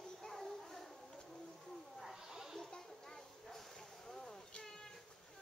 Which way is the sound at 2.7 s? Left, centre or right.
Centre.